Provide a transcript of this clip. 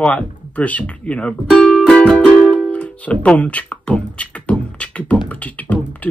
Quite brisk, you know. So boom, chicka, boom, chicka, boom, chicka, boom, chicka, boom.